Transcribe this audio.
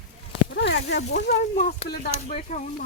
ওরা এক জায়গায় বসে আমি মাছ পেলে ডাকবো কেমন।